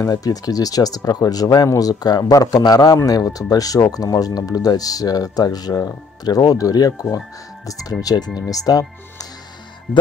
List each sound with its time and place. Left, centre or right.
0.0 s speech: left
7.6 s speech: left